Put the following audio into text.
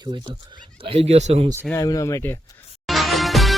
હોય તો આવી ગયો છું હું શેણા વીણવા માટે.